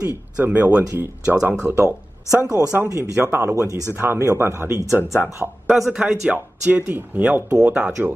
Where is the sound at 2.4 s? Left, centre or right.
Right.